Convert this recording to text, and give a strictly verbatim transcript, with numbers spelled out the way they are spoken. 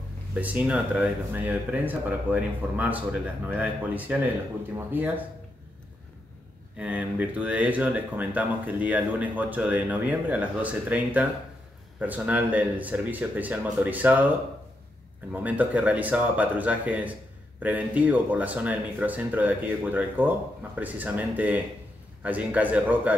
Vecino a través de los medios de prensa para poder informar sobre las novedades policiales de los últimos días. En virtud de ello, les comentamos que el día lunes ocho de noviembre a las doce treinta, personal del Servicio Especial Motorizado, en momentos que realizaba patrullajes preventivos por la zona del microcentro de aquí de Cutral Có, más precisamente allí en calle Roca.